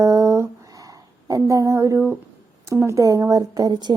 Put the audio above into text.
എന്താണ് ഒരു നമ്മൾ തേങ്ങ വറുത്തരച്ച്.